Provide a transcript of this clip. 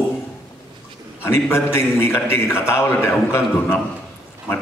අනිත් පැත්තෙන් මේ කට්ටියගේ කතාවලට ඇහුම්කන් දුන්නා.